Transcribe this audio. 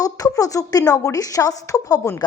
তথ্য প্রযুক্তি নগরী স্বাস্থ্য ভবন।